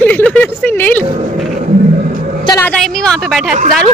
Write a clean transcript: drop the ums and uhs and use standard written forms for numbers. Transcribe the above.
ले लो, ऐसे नहीं। चल आ जा, एमी वहाँ पे बैठा है। जारू।